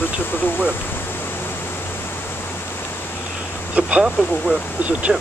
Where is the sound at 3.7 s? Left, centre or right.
Centre.